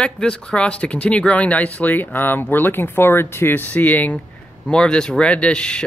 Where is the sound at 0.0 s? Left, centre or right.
Centre.